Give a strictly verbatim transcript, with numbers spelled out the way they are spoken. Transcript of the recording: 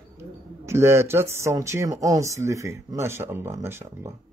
ثلاثة سنتيم اونس اللي فيه، ما شاء الله ما شاء الله.